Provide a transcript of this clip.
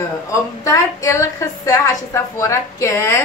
Omdat eerlijk gezegd, als je Sephora kent.